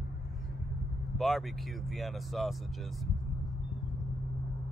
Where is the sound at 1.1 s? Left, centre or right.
Centre.